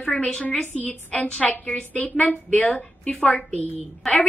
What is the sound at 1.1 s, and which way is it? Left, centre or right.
Speech, centre.